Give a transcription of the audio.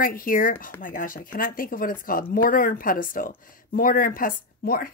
Right here, oh my gosh, I cannot think of what it's called. Mortar and pedestal. Mortar and pestle.